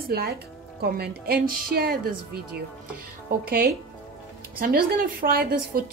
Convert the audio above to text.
Like, comment and share this video. Okay, so I'm just gonna fry this for